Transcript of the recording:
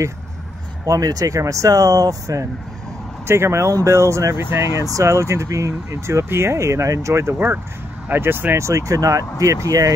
Wanted me to take care of myself and take care of my own bills and everything. And so I looked into being into a PA, and I enjoyed the work. I just financially could not be a PA.